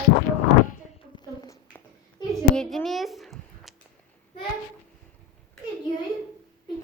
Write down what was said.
Çok artık bıktım. Yediniz. Ve videoyu.